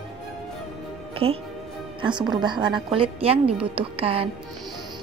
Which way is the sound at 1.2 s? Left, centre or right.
Right.